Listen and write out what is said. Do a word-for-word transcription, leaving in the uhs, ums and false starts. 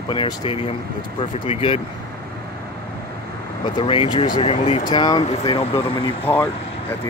Open air stadium. It's perfectly good. But the Rangers are gonna leave town if they don't build them a new park at the